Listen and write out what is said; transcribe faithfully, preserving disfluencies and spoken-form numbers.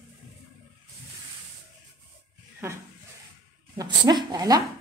ها نقسمه على.